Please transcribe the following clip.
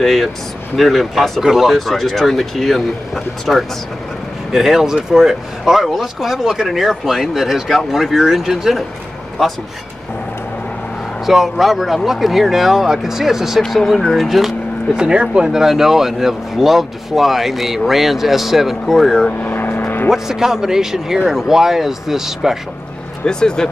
It's nearly impossible. Good luck, with this. You just turn the key and it starts. It handles it for you. All right, well, let's go have a look at an airplane that has got one of your engines in it. Awesome. So, Robert, I'm looking here now. I can see it's a six-cylinder engine. It's an airplane that I know and have loved flying, the Rans S7 Courier. What's the combination here and why is this special? This is the